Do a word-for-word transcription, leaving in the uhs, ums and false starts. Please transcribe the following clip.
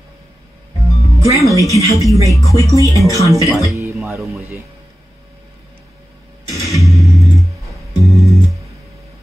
Grammarly can help you write quickly and confidently. भाई मारो मुझे।